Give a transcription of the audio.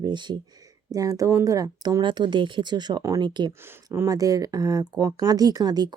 বেশি। জানো তো বন্ধুরা, তোমরা তো দেখেছো অনেকে আমাদের কাঁধি কাঁধি।